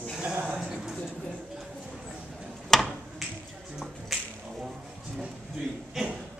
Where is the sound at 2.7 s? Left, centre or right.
Centre.